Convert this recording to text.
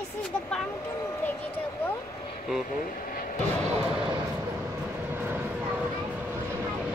This is the pumpkin vegetable.